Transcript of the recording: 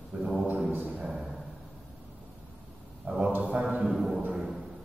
with Audrey's care. I want to thank you, Audrey,